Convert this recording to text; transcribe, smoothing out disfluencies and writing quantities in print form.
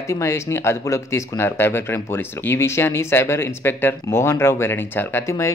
కత్తి మహేష్ ని అదుపులోకి తీసుకున్నారు సైబర్ క్రైమ్ పోలీసులు. ఈ విషయాన్ని సైబర్ ఇన్స్పెక్టర్ మోహన్ రావు వెల్లడించారు. కత్తి మహేష్.